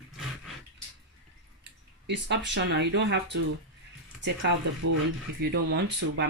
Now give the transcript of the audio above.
It's optional, you don't have to take out the bone if you don't want to, but